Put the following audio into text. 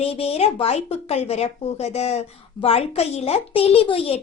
நிறைவேற வாய்ப்புகள் வரப்போகுது. வாழ்க்கையில தெளிவு.